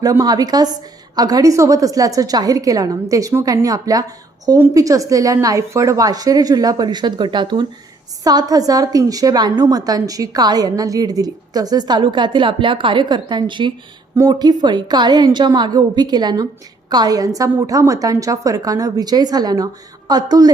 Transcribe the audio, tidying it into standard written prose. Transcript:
आपलं महाविकास आघाडीसोबत असल्याचं जाहीर केल्यानं देशमुख यांनी आपल्या होम पिच असलेल्या नायफड वाशेरे जिल्हा परिषद गटातून 7392 मतांची काळे यांना लीड दिली. तसेच तालुक्यातील आपल्या कार्यकर्त्यांची मोठी फळी काळे यांच्या मागे उभी केल्यानं काळे यांचा मोठा मतांच्या फरकानं विजय झाल्यानं अतुल.